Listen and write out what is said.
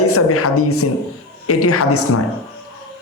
লাইসা বিহাদিসিন, এটি হাদিস নয়।